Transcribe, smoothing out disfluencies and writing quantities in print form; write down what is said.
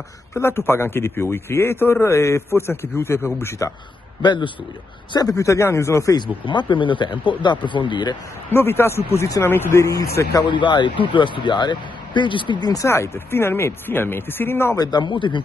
Tra l'altro paga anche di più i creator e forse anche più utile per pubblicità. Bello studio. Sempre più italiani usano Facebook, ma per meno tempo, da approfondire. Novità sul posizionamento dei Reels e cavoli vari, tutto da studiare. PageSpeed Insight, finalmente, finalmente si rinnova e dà molte più